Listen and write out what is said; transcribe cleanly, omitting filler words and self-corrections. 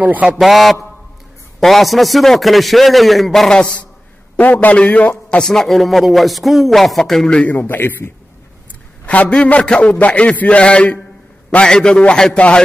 Alkhadaab oo asna sidoo kale sheegaya in baras uu dhaliyo, asna culummadu waa isku waafaqeen u leeyay inuu daciif yahay. Haddii marka uu daciif yahay, qaacidadu waxay tahay.